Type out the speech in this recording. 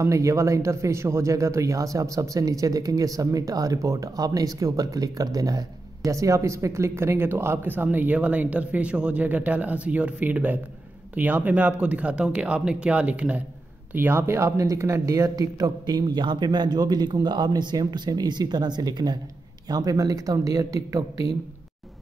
सामने ये वाला इंटरफेस शो हो जाएगा। तो यहाँ से आप सबसे नीचे देखेंगे सबमिट आ रिपोर्ट, आपने इसके ऊपर क्लिक कर देना है। जैसे आप इस पर क्लिक करेंगे तो आपके सामने ये वाला इंटरफेस शो हो जाएगा, tell us your feedback. तो यहाँ पे मैं आपको दिखाता हूँ कि आपने क्या लिखना है। तो यहाँ पे आपने लिखना है dear TikTok team. यहाँ पे मैं जो भी लिखूँगा आपने same to same इसी तरह से लिखना है। यहाँ पे मैं लिखता हूँ dear TikTok team.